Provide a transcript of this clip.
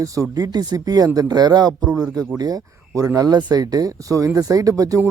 So DTCP and then RERA approval இருக்கக்கூடிய ஒரு நல்ல சைட்டு. ஸோ இந்த சைட்டை பற்றி உங்களுக்கு